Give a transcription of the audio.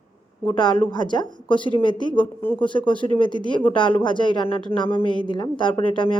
গোটা আলু ভাজা, কসুরি মেথি, কসুরি মেথি দিয়ে গোটা আলু ভাজা, এই রান্নাটার নাম আমি এই দিলাম। তারপরে এটা আমি।